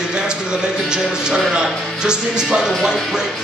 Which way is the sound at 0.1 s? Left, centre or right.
Centre.